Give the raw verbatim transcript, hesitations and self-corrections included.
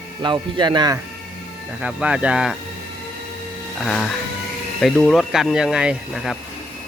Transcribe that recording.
เราพิจารณา นะครับว่าจะ อ่า ไปดูรถกันยังไงนะครับ